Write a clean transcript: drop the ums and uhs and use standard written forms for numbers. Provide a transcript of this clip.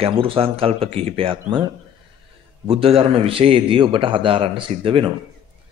ගැඹුරු සංකල්ප කිහිපයක්ම බුද්ධ ධර්ම විෂයයේදී ඔබට හදාරන්න සිද්ධ වෙනවා.